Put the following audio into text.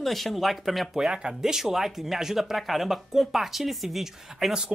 Deixando o like pra me apoiar, cara, deixa o like, me ajuda pra caramba, compartilha esse vídeo aí nas